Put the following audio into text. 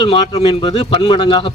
மாற்றம் என்பது பன்மடங்காக.